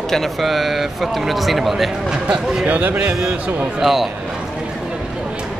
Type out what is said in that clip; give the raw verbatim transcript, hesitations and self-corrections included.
För fyrtio minuters innebandy. Ja, det blev ju så. För Ja.